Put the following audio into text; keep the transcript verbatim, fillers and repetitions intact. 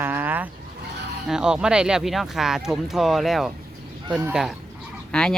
อ่าออกมาได้แล้วพี่น้องขาถมทอแล้ว เพิ่นกะ หา